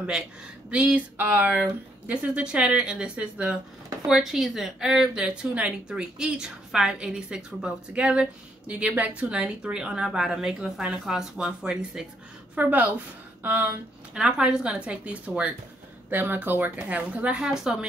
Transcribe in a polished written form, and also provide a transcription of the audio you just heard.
Back. This is the cheddar and this is the 4 cheese and herb. They're $2.93 each, $5.86 for both together. You get back $2.93 on Ibotta, making the final cost $1.46 for both. And I'm probably just gonna take these to work that my coworker have them, because I have so many.